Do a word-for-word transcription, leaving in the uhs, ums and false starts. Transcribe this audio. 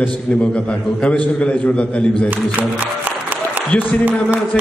सिक्ने मौका पाएको। कामेश्वरको लागि जोरदार ताली बजाइदिनु सर। यो सिनेमामा चाहिँ।